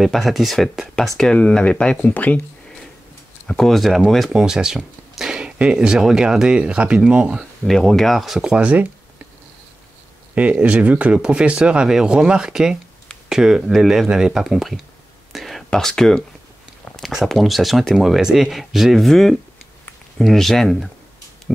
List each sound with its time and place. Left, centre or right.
0.0 s speech: centre; by 2.4 s left
3.4 s speech: centre
7.6 s speech: centre
8.5 s speech: right
10.3 s speech: right; by 14.8 s centre
15.3 s whispering: centre
15.9 s speech: centre